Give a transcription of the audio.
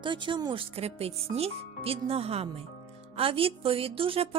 То чому ж скрипить сніг під ногами? А відповідь дуже